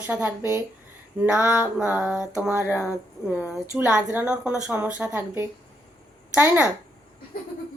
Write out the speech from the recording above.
থাকবে না, তোমার চুল আঁচড়ানোর কোনো সমস্যা থাকবে, তাই না?